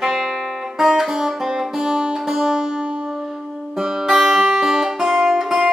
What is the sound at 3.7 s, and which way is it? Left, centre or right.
Music, centre.